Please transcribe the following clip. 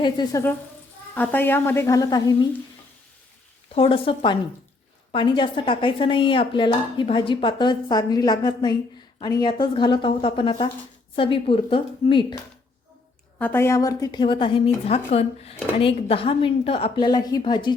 घ्यायचे सगळं. आता यामध्ये घालत आहे मी थोडंसं पाणी. पाणी जास्त टाकायचं नाही आहे आपल्याला, ही भाजी पातळ चांगली लागत नाही. आणि यातच घालत आहोत आपण आता चवीपुरतं मीठ. आता यावरती ठेवत आहे मी झाकण आणि एक 10 मिनटं आपल्याला ही भाजी.